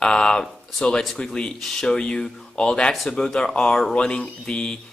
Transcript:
So let's quickly show you all that. So both are running the